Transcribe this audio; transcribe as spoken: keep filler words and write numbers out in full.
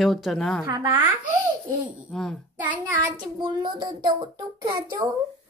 배웠잖아. 봐봐. 이- 응. 나는 아직 모르는데 어떻게 하죠?